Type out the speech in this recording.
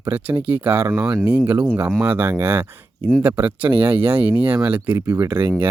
பிரச்சனைக்கு காரணம் நீங்களும் உங்கள் அம்மா தாங்க. இந்த பிரச்சனையை ஏன் இனியா மேலே திருப்பி விடுறீங்க?